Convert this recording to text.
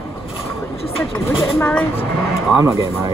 You just said you were getting married. I'm not getting married.